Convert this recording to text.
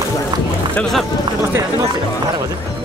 चलो सर, नमस्ते नमस्ते।